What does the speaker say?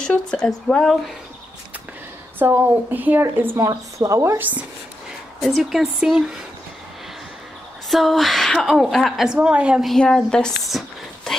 Shoots as well. So here is more flowers, as you can see. So, oh, as well I have here this.